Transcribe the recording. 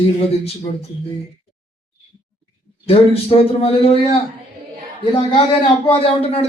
ఆశీర్వదించబడుతుంది. దేవునికి స్తోత్రం, హల్లెలూయా. ఇలా కాదని అపవాది ఏమంటున్నాడు?